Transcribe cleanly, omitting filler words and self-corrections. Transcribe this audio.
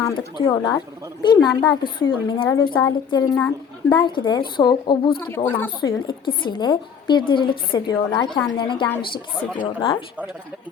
Diyorlar. Bilmem, belki suyun mineral özelliklerinden, belki de soğuk o buz gibi olan suyun etkisiyle bir dirilik hissediyorlar. Kendilerine gelmişlik hissediyorlar.